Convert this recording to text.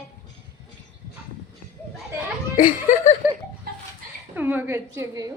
મગજ છે ગયું.